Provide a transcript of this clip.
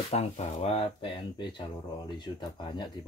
Tang bawah PNP jalur oli sudah banyak di.